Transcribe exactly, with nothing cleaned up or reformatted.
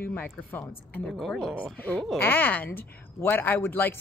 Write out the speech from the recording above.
Microphones, and they're cordless. Ooh, ooh. And what I would like